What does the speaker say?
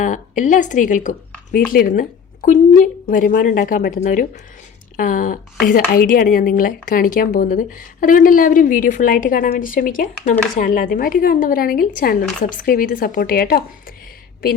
എല്ലാ സ്ത്രീകൾക്കും വീട്ടിലിരുന്ന് കുഞ്ഞ് വരുമാനം ഉണ്ടാക്കാൻ പറ്റുന്ന ഒരു ഇത് ഐഡിയ ആണ് ഞാൻ നിങ്ങളെ കാണിക്കാൻ പോകുന്നത്. അതുകൊണ്ട് എല്ലാവരും വീഡിയോ ഫുള്ളായിട്ട് കാണാൻ വേണ്ടി ശ്രമിക്കുക. നമ്മുടെ ചാനൽ ആദ്യമായിട്ട് കാണുന്നവരാണെങ്കിൽ ചാനൽ ഒന്ന് സബ്സ്ക്രൈബ് ചെയ്ത് സപ്പോർട്ട് ചെയ്യാം കേട്ടോ. പിന്നെ.